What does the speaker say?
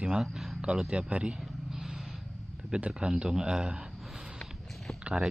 Maksimal kalau tiap hari, tapi tergantung karet.